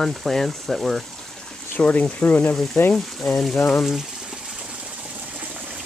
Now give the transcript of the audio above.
Plants that we're sorting through and everything, and.